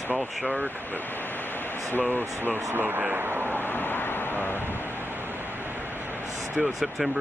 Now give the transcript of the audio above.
Small shark, but slow, slow, slow day. Still September.